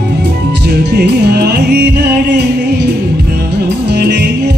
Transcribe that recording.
ಜೊತೆಯಾಗಿ ನಡೆನೆ.